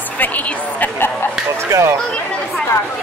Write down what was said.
Face. Let's go.